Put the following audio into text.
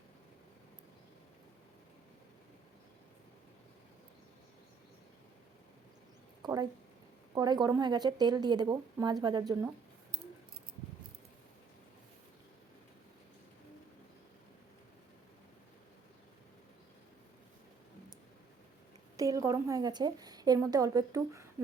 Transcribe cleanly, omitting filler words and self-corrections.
কড়াই গরম হয়ে গেছে, তেল দিয়ে দেবো মাছ ভাজার জন্য। তেল গরম হয়ে গেছে, এর মধ্যে অল্প একটু।